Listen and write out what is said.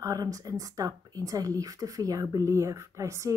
Arms instap en sy liefde vir jou beleef. Hy sê